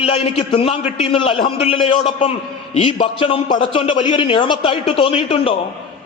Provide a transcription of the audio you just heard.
എനിക്ക് തിന്നാൻ കിട്ടി എന്നുള്ള അൽഹംദുലില്ലായോടൊപ്പം ഈ ഭക്ഷണം പടച്ചോന്റെ വലിയൊരു നിഅമത്തായിട്ട് തോന്നിയിട്ടുണ്ടോ?